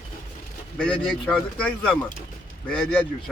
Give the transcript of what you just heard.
Belediye çağırdıkları zaman belediye diyor.